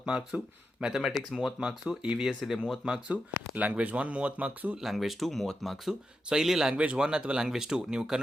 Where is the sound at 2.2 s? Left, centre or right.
Centre.